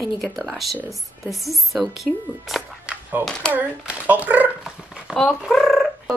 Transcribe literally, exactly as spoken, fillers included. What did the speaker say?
And you get the lashes. This is so cute. Okay. Okay. Okay.